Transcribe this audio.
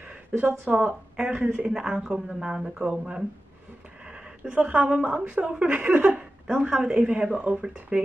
Dus dat zal ergens in de aankomende maanden komen. Dus dan gaan we mijn angst overwinnen. Dan gaan we het even hebben over twee